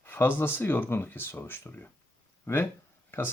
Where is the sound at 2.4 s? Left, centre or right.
Left.